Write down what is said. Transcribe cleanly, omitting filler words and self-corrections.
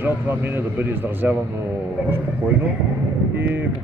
Това мнение да бъде изразявано спокойно и по